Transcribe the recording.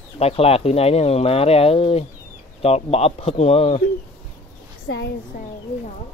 តែខ្លាខ្លួនឯងនេះមកទេអើយចោលបក់ផឹកមក ខ្សែខ្សែនេះហ៎។